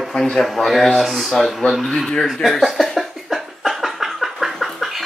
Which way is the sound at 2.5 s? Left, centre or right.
Centre.